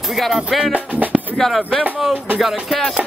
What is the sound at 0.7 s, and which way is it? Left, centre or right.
Music, right.